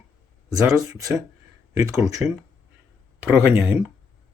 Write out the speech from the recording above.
Зараз це відкручуємо, проганяємо.